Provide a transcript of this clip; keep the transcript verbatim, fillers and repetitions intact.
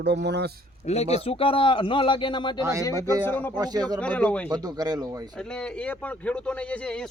Pseudomonas. એટલે કે સુકારા ન લાગે એના માટેના જૈવિક કલ્ચરોનો પણ ઉપયોગ કરેલો હોય છે. બધું કરેલું હોય છે. એટલે એ પણ ખેડૂતોને જે છે એ.